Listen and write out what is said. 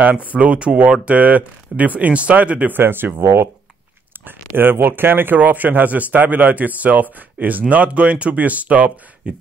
And flow toward the inside the defensive wall. Volcanic eruption has stabilized itself, is not going to be stopped. It